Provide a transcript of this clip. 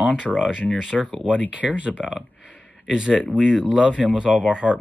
entourage, in your circle. What he cares about is that we love him with all of our heart,